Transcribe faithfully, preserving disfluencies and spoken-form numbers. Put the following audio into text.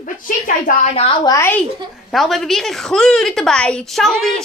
Wat zit jij daar nou, hé? Nou, we hebben weer een gluren erbij. Het zou weer.